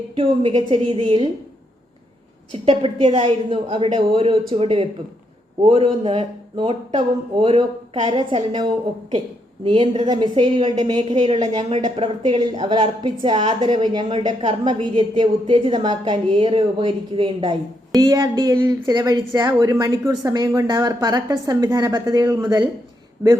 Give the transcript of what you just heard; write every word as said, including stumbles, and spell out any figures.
ഏറ്റവും മികച്ച രീതിയിൽ ചിട്ടപ്പെടുത്തിയതായിരുന്നു അവരുടെ ഓരോ ചുവടുവെപ്പും, ഓരോ നോട്ടവും ഓരോ കരചലനവും ഒക്കെ. നിയന്ത്രിത മിസൈലുകളുടെ മേഖലയിലുള്ള ഞങ്ങളുടെ പ്രവൃത്തികളിൽ അവർ അർപ്പിച്ച ആദരവ് ഞങ്ങളുടെ കർമ്മവീര്യത്തെ ഉത്തേജിതമാക്കാൻ ഏറെ ഉപകരിക്കുകയുണ്ടായി. D R D എല്ലിൽ ചെലവഴിച്ച ഒരു മണിക്കൂർ സമയം കൊണ്ട് അവർ പറക്കൽ സംവിധാന പദ്ധതികൾ മുതൽ.